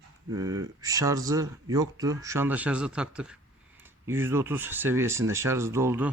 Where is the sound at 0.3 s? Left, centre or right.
Centre.